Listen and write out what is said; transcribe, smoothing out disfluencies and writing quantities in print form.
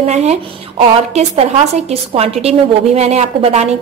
है और किस तरह से किस क्वांटिटी में वो भी मैंने आपको बताने।